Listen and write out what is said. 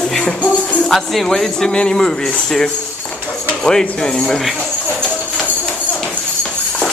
I've seen way too many movies, dude. Way too many movies.